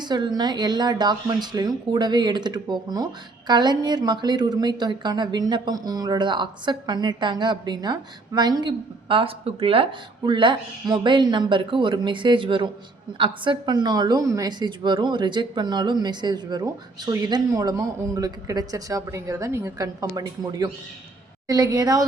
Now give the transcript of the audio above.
சொன்ன எல்லா டாக்குமெண்ட்ஸ்லையும் கூடவே எடுத்துகிட்டு போகணும். கலைஞர் மகளிர் உரிமை தொகைக்கான விண்ணப்பம் உங்களோட அக்செப்ட் பண்ணிட்டாங்க அப்படின்னா வங்கி பாஸ்புக்கில் உள்ள மொபைல் நம்பருக்கு ஒரு மெசேஜ் வரும். அக்செப்ட் பண்ணாலும் மெசேஜ் வரும், ரிஜெக்ட் பண்ணாலும் மெசேஜ் வரும். ஸோ இதன் மூலமாக உங்களுக்கு கிடைச்சிருச்சா அப்படிங்கிறத நீங்கள் கன்ஃபார்ம் பண்ணிக்க முடியும். இதில் ஏதாவது.